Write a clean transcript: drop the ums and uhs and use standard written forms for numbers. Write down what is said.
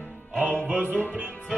Am văzut prin